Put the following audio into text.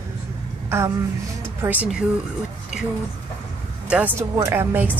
The person who does the work, makes.